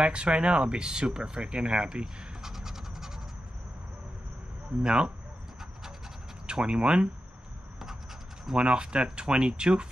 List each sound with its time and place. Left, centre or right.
0.0 s speech: right
2.4 s scratch: centre
4.8 s speech: right
6.4 s speech: right
8.5 s speech: right